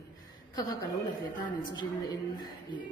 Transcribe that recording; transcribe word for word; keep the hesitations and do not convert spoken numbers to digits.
Kha kha ka lo la ve ta ni chu rin na in.